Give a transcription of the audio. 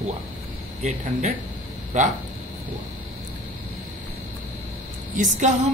हुआ, 800 प्राप्त हुआ। इसका हम।